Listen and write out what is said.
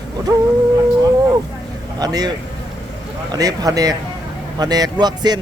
โอ้โห อันนี้แผนกลวกเส้น